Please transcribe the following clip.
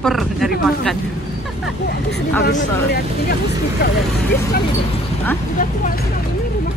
Nyari makan. Aku sedih banget melihat ini, aku speechless ya. Sedih sekali. Hah? Udah tua sekali ini rumah.